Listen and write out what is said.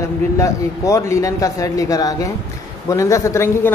अल्हम्दुलिल्लाह एक और लीलन का सेट लेकर आ गए हैं। बोनंजा सतरंगी के।